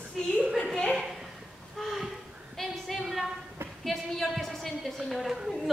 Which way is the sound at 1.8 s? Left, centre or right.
Centre.